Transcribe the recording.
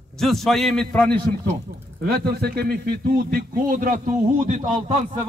Gjithë çka jemi të pranishëm këtu, vetëm se kemi fitu dy kodra të Uhudit alltan.